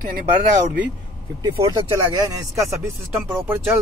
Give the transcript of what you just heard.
यानी बढ़ रहा है और भी 54 तक चला गया, यानी इसका सभी सिस्टम प्रॉपर चल।